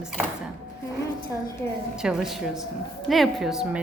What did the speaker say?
Mısın sen? Hı, çalışıyorum. Çalışıyorsun. Ne yapıyorsun?